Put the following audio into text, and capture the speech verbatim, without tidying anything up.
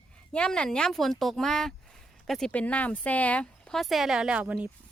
ยามนั้นยามฝนตกมา ก็สิเป็นน้ำแช่พอแช่แล้วแล้ววันนี้